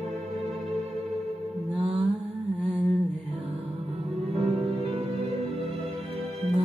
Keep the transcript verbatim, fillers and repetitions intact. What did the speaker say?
难了。